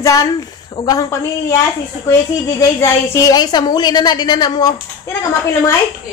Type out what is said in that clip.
Jan, ug ahang pamilya, si Kuya si Jay Jay, si ay sa muuli na na di na na mo. Di na ka mapila mo ay.